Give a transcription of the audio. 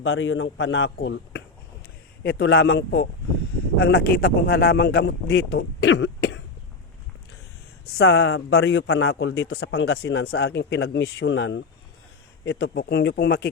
Baryo ng Panakol. Ito lamang po ang nakita kong halamang gamot dito sa Baryo Panakol dito sa Pangasinan sa aking pinagmisyonan. Ito po, kung nyo pong makikita.